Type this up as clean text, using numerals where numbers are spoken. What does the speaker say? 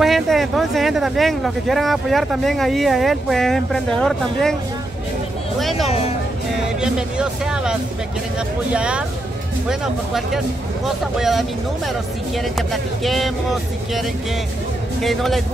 Gente, entonces, gente, también, los que quieran apoyar también ahí a él, pues es emprendedor también. Bueno, bienvenido sea, si me quieren apoyar. Bueno, por cualquier cosa voy a dar mi número, si quieren que platiquemos, si quieren que no les